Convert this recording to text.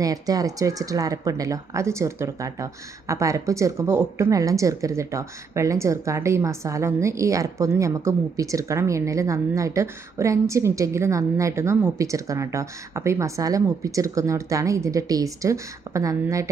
നേരത്തെ അരച്ച് വെച്ചിട്ടുള്ള അരപ്പുണ്ടല്ലോ, അത് ചേർത്ത് കൊടുക്കാം കേട്ടോ. അപ്പോൾ അരപ്പ് ചേർക്കുമ്പോൾ ഒട്ടും വെള്ളം ചേർക്കരുത് കേട്ടോ. വെള്ളം ചേർക്കാണ്ട് ഈ മസാല ഒന്ന് ഈ അരപ്പൊന്ന് നമുക്ക് മൂപ്പിച്ചെടുക്കണം. എണ്ണയിൽ നന്നായിട്ട് ഒരു 5 മിനിറ്റെങ്കിലും നന്നായിട്ടൊന്ന് മൂപ്പിച്ചെടുക്കണം കേട്ടോ. അപ്പോൾ ഈ മസാല മൂപ്പിച്ചെടുക്കുന്നിടത്താണ് ഇതിന്റെ ടേസ്റ്റ്. അപ്പോൾ നന്നായിട്ട്.